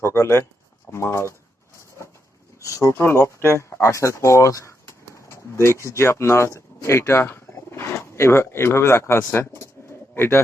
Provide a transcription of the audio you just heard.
সকালে আমার ছোট লফটে আসার পর দেখি যে আপনার এইটা এভাবে রাখা আছে। এটা।